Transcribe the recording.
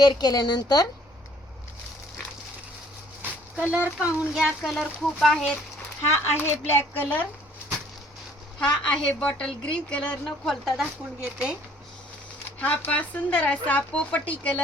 Wear केल्यानंतर colour पाहून घ्या, कलर खूप आहेत. हा आहे ब्लॅक कलर, हा आहे bottle green colour, न खोलता दाखवून घेते. हा पहा सुंदर असा पोपटी कलर.